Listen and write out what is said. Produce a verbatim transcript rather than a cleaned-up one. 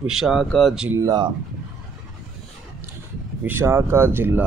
విశాఖ జిల్లా విశాఖ జిల్లా.